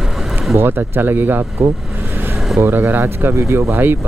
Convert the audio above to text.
बहुत अच्छा लगेगा आपको। और अगर आज का वीडियो भाई।